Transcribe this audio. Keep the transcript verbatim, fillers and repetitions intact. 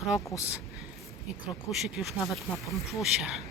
Krokus i krokusik już nawet ma ponczusie.